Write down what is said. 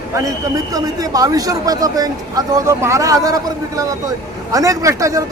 आणि कमीत कमी ते 2200 रुपयाचा बेंच आज जवळजवळ 12,000पर्यंत विकला जातोय. अनेक भ्रष्टाचार.